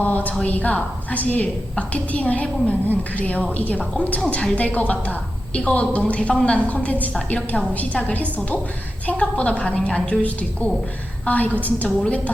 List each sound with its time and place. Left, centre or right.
0.0 s a woman's voice: left